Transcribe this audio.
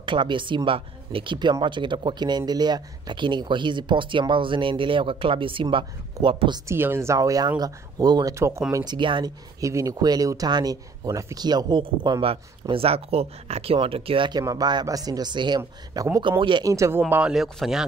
Klabu ya Simba ni kipi ambacho kitakuwa kinaendelea, lakini kwa hizi posti ambazo zinaendelea kwa klabu ya Simba kuwapostia wenzao Yanga, wewe unatoa komenti gani? Hivi ni kweli utani unafikia huku kwamba mwenzako akiwa matokeo yake mabaya basi ndio sehemu? Nakumbuka moja ya interview ambayo niliwahi kufanya.